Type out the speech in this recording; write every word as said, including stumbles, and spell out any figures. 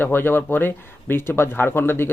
হয়ে যাওয়ার পরে বৃষ্টিপাত ঝাড়খণ্ডের দিকে।